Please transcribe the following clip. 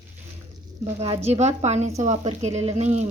बघा, अजिबात पाण्याचा वापर केलेला नाही.